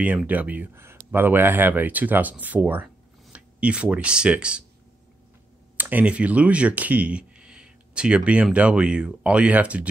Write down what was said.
BMW. By the way, I have a 2004 E46. And if you lose your key to your BMW, all you have to